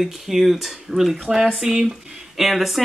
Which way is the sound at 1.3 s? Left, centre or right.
Centre.